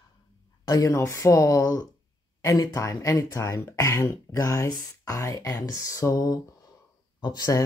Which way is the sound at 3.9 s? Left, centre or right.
Left.